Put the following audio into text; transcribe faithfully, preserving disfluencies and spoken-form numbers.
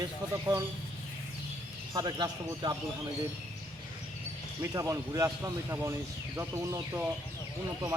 বেশ কতক্ষণ সাবেক রাষ্ট্রপতি আব্দুল হামিদের মিঠাবন ঘুরে আসলাম। মিঠাবন যত উন্নত উন্নত।